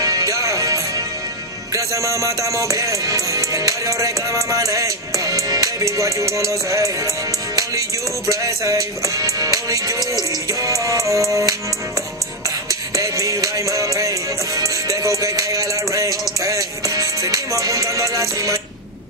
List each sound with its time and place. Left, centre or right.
0.0 s music: right
8.3 s music: right